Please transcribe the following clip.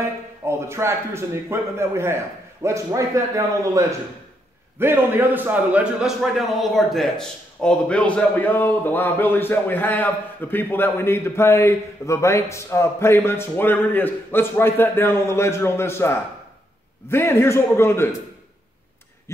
All the tractors and the equipment that we have. Let's write that down on the ledger. Then on the other side of the ledger, let's write down all of our debts, all the bills that we owe, the liabilities that we have, the people that we need to pay, the bank's payments, whatever it is. Let's write that down on the ledger on this side. Then here's what we're going to do.